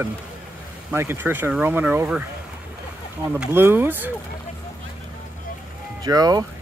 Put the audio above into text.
And Mike and Trisha and Roman are over on the blues. Joe.